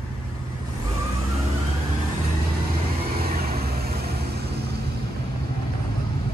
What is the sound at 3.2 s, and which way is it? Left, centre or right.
Vehicle, right.